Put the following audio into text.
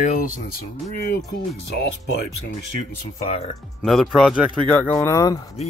And some real cool exhaust pipes gonna be shooting some fire. Another project we got going on, the